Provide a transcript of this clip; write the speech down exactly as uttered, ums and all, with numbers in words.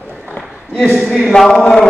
स्त्री लाउन।